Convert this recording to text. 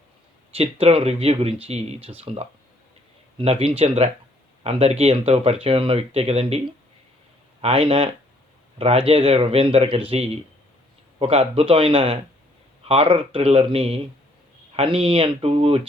చిత్రం రివ్యూ గురించి చూసుకుందాం. నవీన్ చంద్ర అందరికీ ఎంతో పరిచయం ఉన్న వ్యక్తే కదండి. ఆయన రాజా రవీందర్ కలిసి ఒక అద్భుతమైన హారర్ థ్రిల్లర్ని హనీ అంటూ.